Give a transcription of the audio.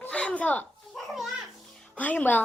아, 무서워. 와, 이게 뭐야.